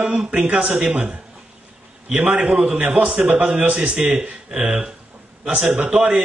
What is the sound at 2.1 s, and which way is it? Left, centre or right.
A man's voice, right.